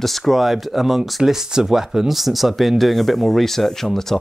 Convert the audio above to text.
Described amongst lists of weapons since I've been doing a bit more research on the topic.